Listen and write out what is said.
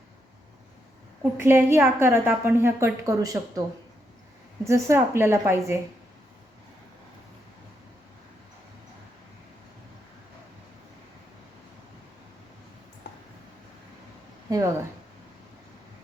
कुठल्याही आकारात आपण ह्या कट करू शकतो, जसं आपल्याला पाहिजे. हे बघा.